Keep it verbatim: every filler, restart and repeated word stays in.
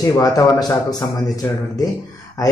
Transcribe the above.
వాతావరణ శాఖకు సంబంధించినటువంటిది.